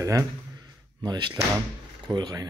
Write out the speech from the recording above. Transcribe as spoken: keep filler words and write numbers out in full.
Nalishlar ham qo'yilgan.